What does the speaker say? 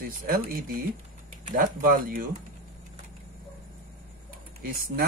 Is LED dot value is not.